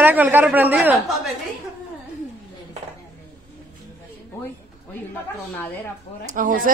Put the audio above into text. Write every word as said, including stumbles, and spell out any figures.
Era con el carro prendido. Uy, uy, una tronadera por ahí. A José.